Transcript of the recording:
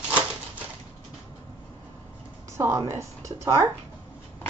Thomas Tatar.